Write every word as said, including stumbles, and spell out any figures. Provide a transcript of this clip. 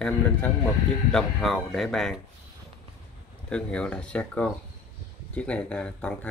Em lên sóng một chiếc đồng hồ để bàn, thương hiệu là Seiko. Chiếc này là toàn thân.